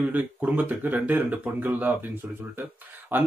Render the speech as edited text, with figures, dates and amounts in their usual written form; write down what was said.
குடும்பத்துக்கு ரெண்டே ரெண்டு பெண்கள் தான் அப்படின்னு சொல்லிட்டு. அந்த